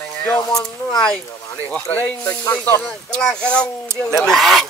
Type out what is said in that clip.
យកមកនោះហើយលេងកន្លះក្រុងយើង។